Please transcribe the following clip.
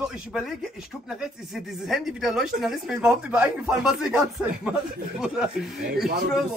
So, ich überlege, ich guck nach rechts, ich sehe dieses Handy wieder leuchten, dann ist mir überhaupt über eingefallen, was wir die ganze Zeit machen, Bruder. Ich schwöre.